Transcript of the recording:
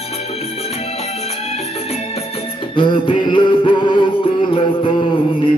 अभी लबों को लबों।